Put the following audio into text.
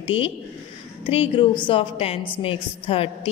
3 groups of tens makes 30.